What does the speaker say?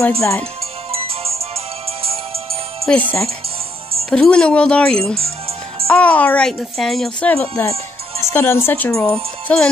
Like that. Wait a sec. But who in the world are you? Alright, Nathaniel. Sorry about that. I just got on such a roll. So then,